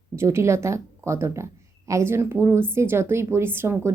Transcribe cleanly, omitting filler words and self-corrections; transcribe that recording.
জটিলতা কতটা। একজন পুরুষ সে যতই পরিশ্রম করুক।